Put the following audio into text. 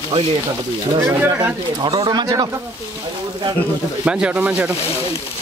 अहिले यतापट्टि। हटो हटो मान्छे हटो। मान्छे हटो, मान्छे हटो।